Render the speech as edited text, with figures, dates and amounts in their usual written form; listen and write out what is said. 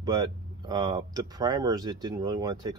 But the primers, it didn't really want to take